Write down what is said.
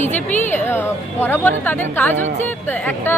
BJP বরাবর তাদের কাজ হচ্ছে একটা।